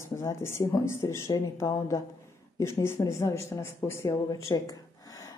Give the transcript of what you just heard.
Smo, znate, svi istreseni, pa onda još nismo ni znali što nas poslije ovoga čeka.